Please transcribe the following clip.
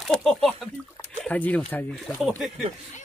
太激动，太激动，太激动。